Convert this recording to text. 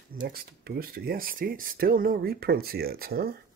Next booster. Yes, see, still no reprints yet, huh?